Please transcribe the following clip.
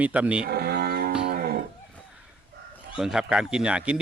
มีตำหนิ เบิ่งครับการกินหญ้ากิน